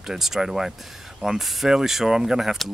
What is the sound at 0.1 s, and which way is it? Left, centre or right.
Speech, centre.